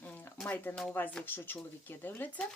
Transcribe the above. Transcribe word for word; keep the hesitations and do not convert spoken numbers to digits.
Майте на увазі, якщо чоловіки дивляться.